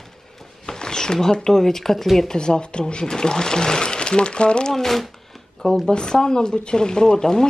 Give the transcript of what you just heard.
Чтобы готовить котлеты завтра уже буду готовить. Макароны, колбаса на бутерброд. А может,